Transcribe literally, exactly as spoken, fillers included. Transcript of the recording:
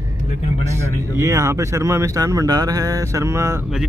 लेकिन बनेगा नहीं। ये यहाँ पे शर्मा मिष्ठान भंडार है, शर्मा।